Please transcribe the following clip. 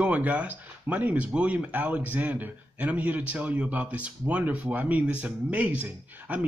Going, guys? My name is William Alexander, and I'm here to tell you about this wonderful, I mean this amazing, I mean